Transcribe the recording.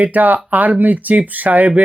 এটা army chief সাহেবের।